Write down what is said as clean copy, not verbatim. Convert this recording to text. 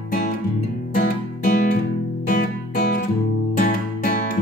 (no speech)